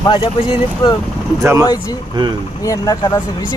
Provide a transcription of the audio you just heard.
माझ्यापाशी जमा. पुरवायची. मी यांना कला सगळी.